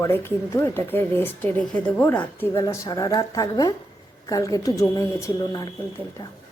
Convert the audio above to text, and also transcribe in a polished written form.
পরে কিন্তু এটাকে রেস্টে রেখে দেবো, রাত্রিবেলা সারা রাত থাকবে। কালকে একটু জমে গেছিলো নারকেল তেলটা।